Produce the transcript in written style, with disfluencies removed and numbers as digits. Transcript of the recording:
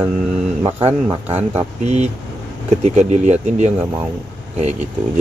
Makan makan, tapi ketika diliatin dia nggak mau kayak gitu.